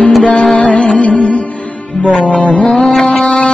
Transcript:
Đài bỏ hoa.